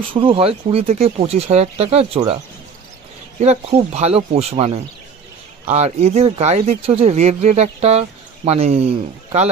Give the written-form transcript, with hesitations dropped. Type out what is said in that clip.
শুরু হয় 20 থেকে 25 হাজার টাকা জোড়া। এরা খুব ভালো পোষ মানে। আর এদের গায়ে দেখছো যে রেড রেড একটা মানে কালার।